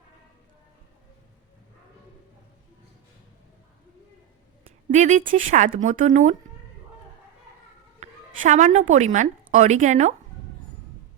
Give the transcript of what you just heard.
দিয়ে দিচ্ছি স্বাদ মতো নুন, সামান্য পরিমাণ অরিগ্যানো।